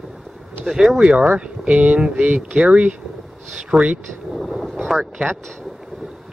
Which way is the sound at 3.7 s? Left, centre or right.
Centre.